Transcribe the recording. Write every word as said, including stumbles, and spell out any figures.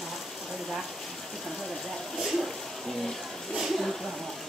好，可以吧？就享受在这。嗯。嗯。